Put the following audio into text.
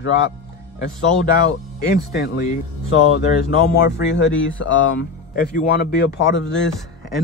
Drop. It sold out instantly, so there is no more free hoodies. If you want to be a part of this and